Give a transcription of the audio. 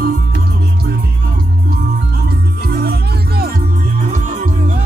Todo bien prendido. Vamos a invitar ahí.